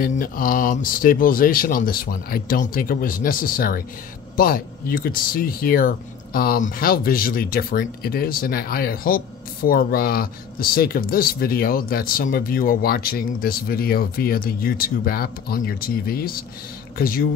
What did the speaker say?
In stabilization on this one. I don't think it was necessary, but you could see here how visually different it is. And I hope for the sake of this video that some of you are watching this video via the YouTube app on your TVs, because you